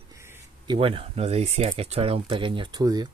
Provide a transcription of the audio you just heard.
Y bueno, nos decía que esto era un pequeño estudio.